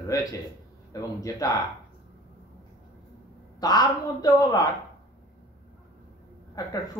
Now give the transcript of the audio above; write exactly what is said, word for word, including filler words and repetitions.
রয়েছে এবং যেটা তার মধ্যেও আবার একটা।